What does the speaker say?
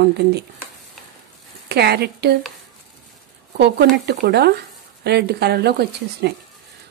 ఉంటుంది. Carrot, coconut కూడా red కలర్లోకి వచ్చేసినాయి.